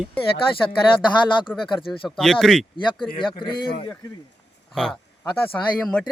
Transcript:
एका शेतकऱ्याला 10 लाख रुपये खर्च येऊ शकतो. एकरी? एकरी, एकरी. हा, आता सांगा हे मटेरियल.